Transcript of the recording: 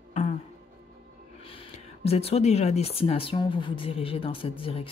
1. Vous êtes soit déjà à destination, vous vous dirigez dans cette direction.